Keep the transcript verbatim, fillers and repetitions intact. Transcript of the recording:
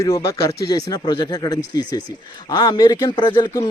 రూపాయి ఖర్చు చేసిన ప్రాజెక్ట్ అక్కడి నుంచి తీసేసి ఆ అమెరికన్ ప్రజలకు.